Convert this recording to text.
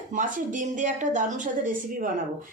মাছের ডিম দিয়ে একটা দারুণ সাথে রেসিপি বানাবো।